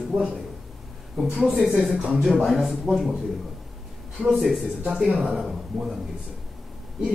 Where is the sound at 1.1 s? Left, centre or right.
Centre.